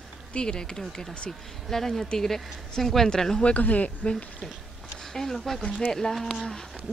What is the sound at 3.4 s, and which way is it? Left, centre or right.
Speech, left.